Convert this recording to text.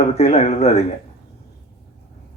பற்றியெல்லாம் எழுதாதீங்க.